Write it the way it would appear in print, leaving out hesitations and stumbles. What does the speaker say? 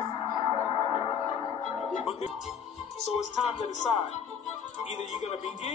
So it's time to decide. Either you're going to be in.